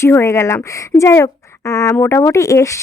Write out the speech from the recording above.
হয়ে গেলাম। যাই হোক, মোটামুটি।